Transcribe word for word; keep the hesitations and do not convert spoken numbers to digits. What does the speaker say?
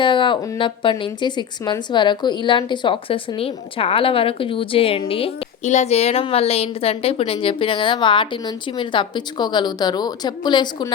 ఉన్నప్పటి నుంచి six months వరకు ఇలాంటి సాక్సెస్ని చాలా వరకు యూజ్ చేయండి. ఇలా చేయడం వల్ల ఏంటిదంటే, ఇప్పుడు నేను చెప్పిన కదా, వాటి నుంచి మీరు తప్పించుకోగలుగుతారు. చెప్పులు వేసుకున్న.